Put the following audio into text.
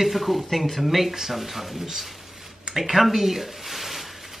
Difficult thing to make sometimes. It can be.